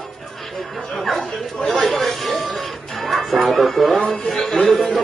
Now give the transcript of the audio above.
さあ、ここは見事に。